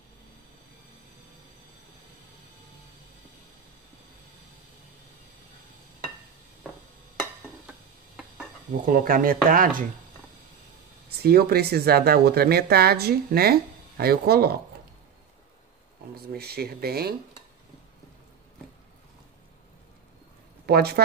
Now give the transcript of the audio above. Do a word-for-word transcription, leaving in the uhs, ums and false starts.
Vou colocar metade. Se eu precisar da outra metade, né? Aí eu coloco. Vamos mexer bem. Pode fazer.